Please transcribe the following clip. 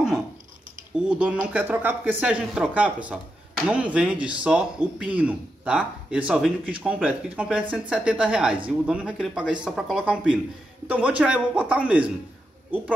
O dono não quer trocar, porque se a gente trocar, pessoal, não vende só o pino, tá? Ele só vende o kit completo. O kit completo é R$ 170 e o dono não vai querer pagar isso só para colocar um pino. Então vou tirar e vou botar o mesmo. O